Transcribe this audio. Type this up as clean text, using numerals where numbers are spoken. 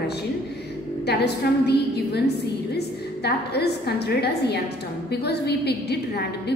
That is from the given series, that is considered as nth term because we picked it randomly.